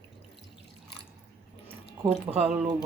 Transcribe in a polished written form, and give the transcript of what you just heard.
খুব ভালো।